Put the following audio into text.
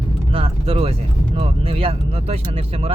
на дорозі. Ну, точно не в цьому.